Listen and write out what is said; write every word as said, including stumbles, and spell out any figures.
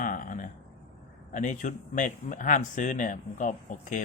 นะ อันนี้ชุดไม่ห้ามซื้อเนี่ยมันก็โอเค